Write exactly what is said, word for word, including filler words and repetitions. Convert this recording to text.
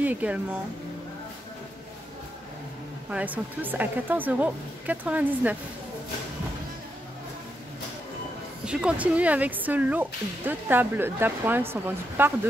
Également. Voilà, ils sont tous à quatorze euros quatre-vingt-dix-neuf. Je continue avec ce lot de tables d'appoint. Ils sont vendus par deux.